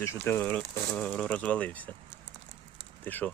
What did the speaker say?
Що ти розвалився? Ти що?